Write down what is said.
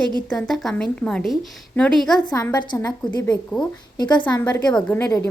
ಹೇಗಿತ್ತು ಅಂತ ಕಮೆಂಟ್ ಮಾಡಿ. ನೋಡಿ, ಈಗ ಸಾಂಬಾರು ಚೆನ್ನಾಗಿ ಕುದಿಬೇಕು. ಈಗ ಸಾಂಬಾರಿಗೆ ಒಗ್ಗರಣೆ ರೆಡಿ.